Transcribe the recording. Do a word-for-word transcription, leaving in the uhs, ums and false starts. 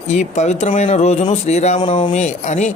ఈ పవిత్రమైన రోజును శ్రీరామనవమి అని.